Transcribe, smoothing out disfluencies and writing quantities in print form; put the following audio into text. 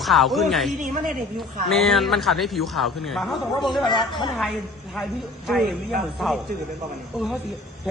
ขาวขึ้นไง สีนี้มันได้เด็กผิวขาว แมนมันขัดให้ผิวขาวขึ้นไง มาเขาสองว่าเบิ่งได้แบบว่ามันไทยไทยพี่ไทยไม่ยังเหมือนเศร้า จืดเป็นประมาณนี้ เออเขาสี